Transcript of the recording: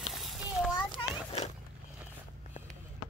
Do you want to try it?